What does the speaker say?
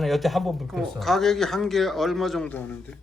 여태 한 번 불 폈어. 가격이 한 개 얼마 정도 하는데?